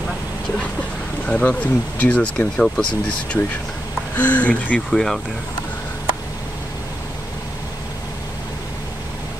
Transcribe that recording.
I don't think Jesus can help us in this situation. I mean, if we out there.